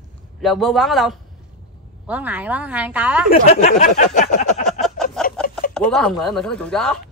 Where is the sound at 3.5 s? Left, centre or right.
Centre.